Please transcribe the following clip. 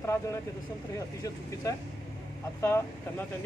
त्रास देण्यात येत असेल तर हे अतिशय चुकीचं आहे. आता त्यांना त्यांनी.